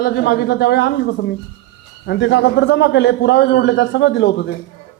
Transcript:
जे मागितलं त्यावेळी आणलं तसं मी आणि ते कागदपत्र जमा केले, पुरावे जोडले, त्यात सगळं दिलं होतं ते.